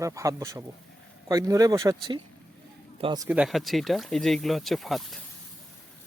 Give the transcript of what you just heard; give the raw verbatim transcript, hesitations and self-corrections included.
ফাঁদ বসাবো। কয়েকদিন ধরে বসাচ্ছি, তো আজকে দেখাচ্ছি এটা। এই যে এগুলো হচ্ছে ফাঁদ।